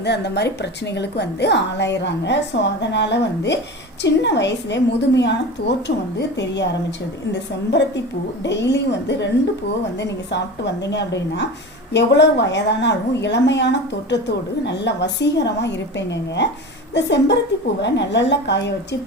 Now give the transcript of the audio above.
அந்த மாதிரி பிரச்சனைகளுக்கு வந்து ஆளாயிறாங்க. ஸோ அதனால் வந்து சின்ன வயசுலேயே முதுமையான தோற்றம் வந்து தெரிய ஆரம்பிச்சிருது. இந்த செம்பருத்தி பூ டெய்லியும் வந்து 2 பூவை வந்து நீங்கள் சாப்பிட்டு வந்தீங்க அப்படின்னா எவ்வளோ வயதானாலும் இளமையான தோற்றத்தோடு நல்ல வசீகரமாக இருப்பீங்கங்க. இந்த செம்பருத்தி பூவை நல்லா காய வச்சு